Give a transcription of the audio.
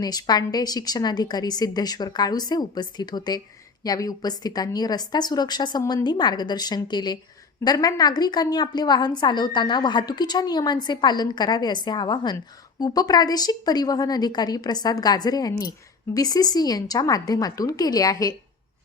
पांडे, शिक्षणाधिकारी सिद्धेश्वर काळुसे उपस्थित होते. यावेळी उपस्थितांनी रस्ता सुरक्षा संबंधी मार्गदर्शन केले. दरम्यान नागरिकांनी आपले वाहन चालवताना वाहतुकीच्या नियमांचे पालन करावे, असे आवाहन उपप्रादेशिक परिवहन अधिकारी प्रसाद गाजरे यांनी बीसीसीएनच्या माध्यमातून केले आहे.